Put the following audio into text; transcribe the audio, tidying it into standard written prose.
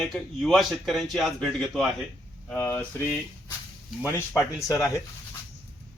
एक युवा शेतकऱ्यांची आज भेट घेतो आहे. श्री मनीष पाटील सर आहेत.